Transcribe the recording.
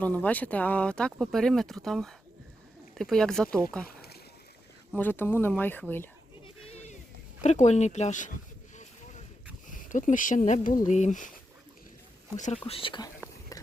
Бачите, а так по периметру там, типу, як затока. Може, тому немає хвиль. Прикольний пляж. Тут ми ще не були. Ось ракушечка.